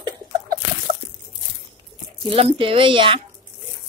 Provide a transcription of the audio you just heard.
Dilem dhewe ya.